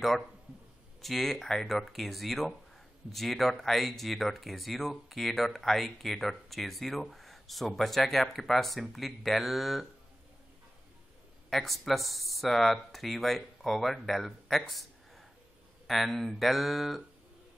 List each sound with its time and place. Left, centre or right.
1.0 s speech: centre
11.5 s speech: centre